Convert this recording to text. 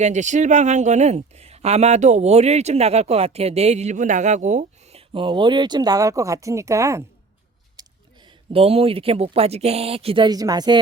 이제 실방한 거는 아마도 월요일쯤 나갈 것 같아요. 내일 일부 나가고 월요일쯤 나갈 것 같으니까 너무 이렇게 목 빠지게 기다리지 마세요.